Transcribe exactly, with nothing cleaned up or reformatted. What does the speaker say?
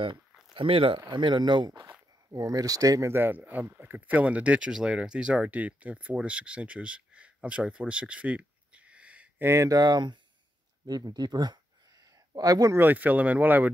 I made a I made a note or made a statement that um, I could fill in the ditches later. These are deep. They're four to six inches. I'm sorry, four to six feet. And um, even deeper. I wouldn't really fill them in. What I would